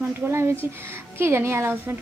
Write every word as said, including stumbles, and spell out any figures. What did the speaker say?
করলো। আমি বলছি কী জানি অ্যানাউন্সমেন্ট।